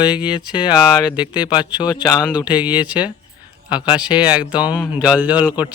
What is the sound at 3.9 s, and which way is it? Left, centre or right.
Speech, centre.